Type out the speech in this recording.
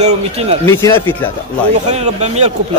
داروا 200,000. 200,000 في ثلاثة. الله يبارك. والاخرين 400 ال couple.